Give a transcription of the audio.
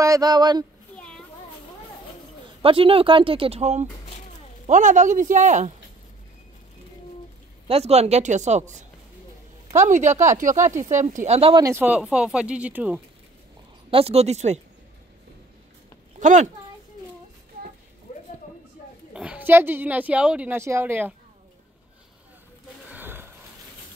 Buy that one? Yeah. But you know you can't take it home. Ona thogithi ciaya. Let's go and get your socks. Come with your cart. Your cart is empty. And that one is for Gigi too. Let's go this way. Come on. Cia Gigi na cia Uri na cia uria.